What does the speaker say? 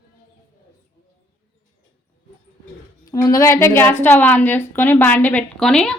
ముందుగా అయితే gas stove on చేసుకొని బాండి పెట్టుకొని.